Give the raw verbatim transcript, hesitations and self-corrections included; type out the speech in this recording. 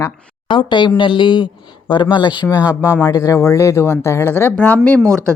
ಯಾವ ಟೈಮ್ನಲ್ಲಿ ವರಮಹಾಲಕ್ಷ್ಮಿ ಹಬ್ಬ ಮಾಡಿದರೆ ಒಳ್ಳೆಯದು ಅಂತ ಹೇಳಿದ್ರೆ, ಬ್ರಾಹ್ಮಿ ಮುಹೂರ್ತ.